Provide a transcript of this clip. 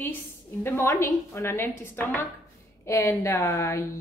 This in the morning on an empty stomach, and